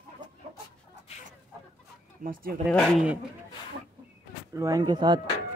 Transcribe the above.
मस्ती करेगा अभी ये लॉयन के साथ।